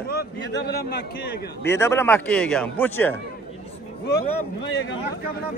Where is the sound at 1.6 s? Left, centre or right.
Centre.